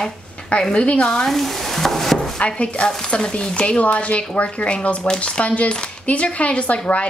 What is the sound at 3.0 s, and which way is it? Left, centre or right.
Speech, left.